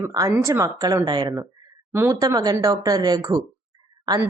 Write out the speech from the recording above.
5 മക്കളുണ്ടായിരുന്നു. മൂത്ത മകൻ ഡോക്ടർ രഘു.